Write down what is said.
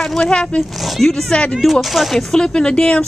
What happened? You decided to do a fucking flip in the damn